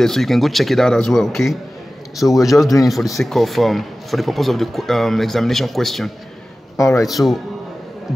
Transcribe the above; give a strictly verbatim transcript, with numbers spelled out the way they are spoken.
So you can go check it out as well, okay? So we're just doing it for the sake of, um, for the purpose of the um, examination question. All right, so.